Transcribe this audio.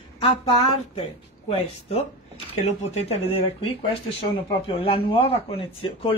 A parte questo, che lo potete vedere qui, queste sono proprio la nuova collezione.